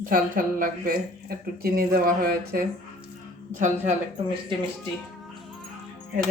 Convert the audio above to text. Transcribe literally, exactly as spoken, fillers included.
ঝাল ঝাল লাগবে, একটু চিনি দেওয়া হয়েছে, ঝাল ঝাল একটু মিষ্টি মিষ্টি।